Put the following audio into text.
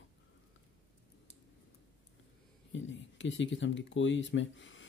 किसी किस्म की कोई इसमें।